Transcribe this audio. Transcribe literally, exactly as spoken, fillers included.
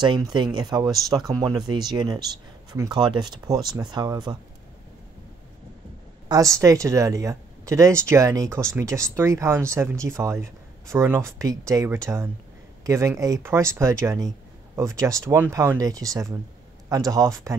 Same thing if I was stuck on one of these units from Cardiff to Portsmouth, however. As stated earlier, today's journey cost me just three pounds seventy-five for an off-peak day return, giving a price per journey of just one pound eighty-seven and a half pence.